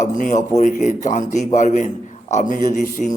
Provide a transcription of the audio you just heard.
আপনি অপরকে টানতেই পারবেন। আপনি যদি সিংহ।